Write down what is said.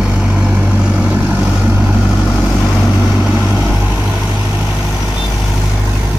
(no speech)